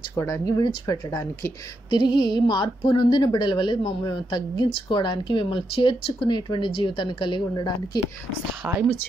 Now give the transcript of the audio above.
విడిచిపెట్టడానికి, తిరిగి మార్పు నొందిన బిడ్డల వల్లే మమ్మల్ని తగ్గించుకోవడానికి, మిమ్మల్ని చేర్చుకునేటువంటి జీవితాన్ని కలిగి ఉండడానికి సహాయం.